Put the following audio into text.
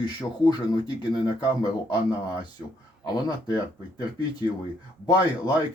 Що хуже, ну тільки не на камеру, а на Асю. А вона терпить, терпіть і ви. Бай, лайк.